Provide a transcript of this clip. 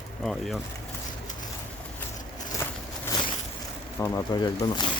O, i ona tak jakby no.